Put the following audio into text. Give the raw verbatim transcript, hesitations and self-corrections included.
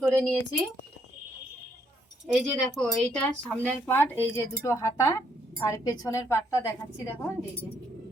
করে নিয়েছি। এই যে দেখো, এইটা সামনের পার্ট, এই যে দুটো হাতা, আর পেছনের পার্টটা দেখাচ্ছি দেখো, এই যে।